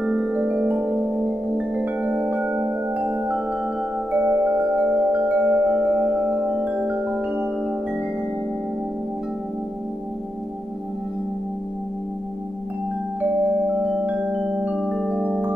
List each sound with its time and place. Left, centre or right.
0.0 s music: centre
14.0 s music: centre
14.8 s music: centre